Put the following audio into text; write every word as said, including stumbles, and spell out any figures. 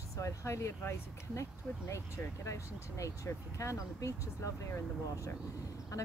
So I'd highly advise you connect with nature, get out into nature if you can. On the beach is lovely, or in the water. And